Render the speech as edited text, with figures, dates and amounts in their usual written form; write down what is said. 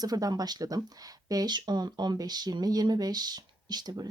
Sıfırdan başladım. 5, 10, 15, 20, 25. İşte burası.